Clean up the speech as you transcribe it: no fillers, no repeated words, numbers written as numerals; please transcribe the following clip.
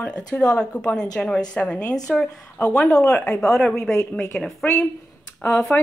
A $2 coupon in January 7 insert, a $1 Ibotta rebate, making it free. $5